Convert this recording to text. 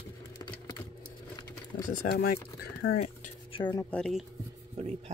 This is how my current journal buddy would be